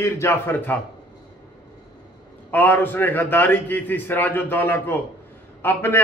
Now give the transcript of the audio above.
जाफर था और उसने गद्दारी की थी सिराजुद्दौला को। अपने।